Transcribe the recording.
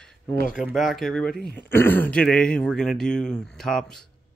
Welcome back, everybody. Today we're going to do tops.